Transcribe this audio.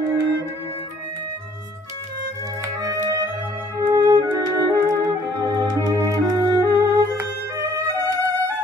(no speech)